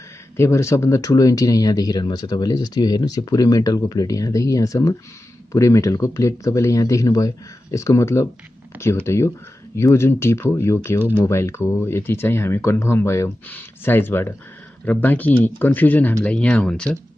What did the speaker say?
त्यही भएर सबभन्दा ठुलो एन्टिना यहाँ देखिरहनु भएको छ तपाईँले। जस्तो यो हेर्नुहोस्, यो पुरै मेटलको प्लेट यहाँदेखि यहाँसम्म पुरै मेटलको प्लेट तपाईँले यहाँ देख्नुभयो। यसको मतलब के हो त? यो जुन टिप हो यो के हो? मोबाइलको हो। यति चाहिँ हामी कन्फर्म भयो साइजबाट। र बाँकी कन्फ्युजन हामीलाई यहाँ हुन्छ।